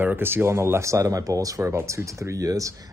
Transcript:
Varicocele on the left side of my balls for about 2 to 3 years.